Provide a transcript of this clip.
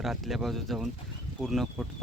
आतल्या बाजू जाऊन पूर्ण फोर्ट.